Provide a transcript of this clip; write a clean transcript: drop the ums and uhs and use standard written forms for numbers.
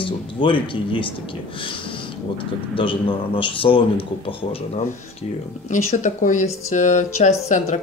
Вот дворики есть такие. Вот как даже на нашу Соломенку похоже, да, в Киеве. Еще такой есть часть центра.